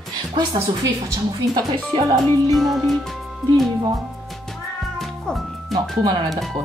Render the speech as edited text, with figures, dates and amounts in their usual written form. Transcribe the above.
Questa Sofì, facciamo finta che sia la Lillina di Diva. Come? No, Puma non è d'accordo.